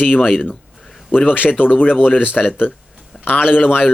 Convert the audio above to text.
ചെയ്യുമായിരുന്നു. ഒരുപക്ഷെ തൊടുപുഴ പോലൊരു സ്ഥലത്ത് ആളുകളുമായുള്ള.